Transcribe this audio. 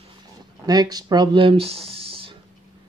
Next problems.